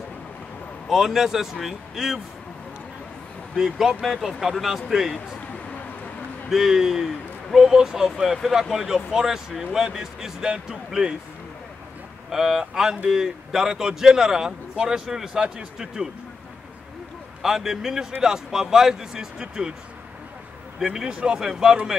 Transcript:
Or necessary if the government of Kaduna State, the provost of Federal College of Forestry, where this incident took place, and the Director General, Forestry Research Institute, and the ministry that supervised this institute, the Ministry of Environment.